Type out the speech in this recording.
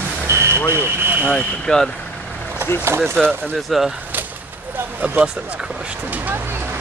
How are you? Hi, thank God. And there's a bus that was crushed. And